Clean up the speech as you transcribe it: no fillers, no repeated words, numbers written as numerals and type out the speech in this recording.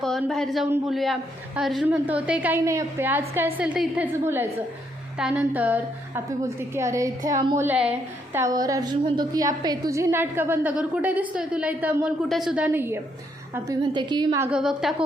आपण बाहेर जाऊन बोलूया. अर्जुन म्हणतो, ते काही नाही अप्पे, आज काय असेल तर इथेच बोलायचं. त्यानंतर आपे बोलते की अरे, इथे अमोल आहे. त्यावर अर्जुन म्हणतो की आप्पे, तुझी नाटकं बंद कर, कुठे दिसतोय तुला इथं अमोल? कुठे सुद्धा नाही आहे. आपे म्हणते की मागं बघ त्या.